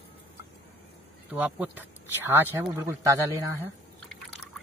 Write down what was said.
तो आपको छाछ है वो बिल्कुल ताज़ा लेना है।